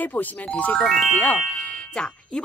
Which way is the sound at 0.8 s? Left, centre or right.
Centre.